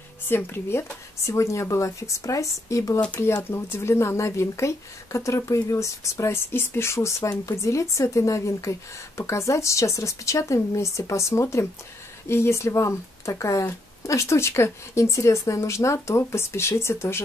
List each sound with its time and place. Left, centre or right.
0.3 s speech: left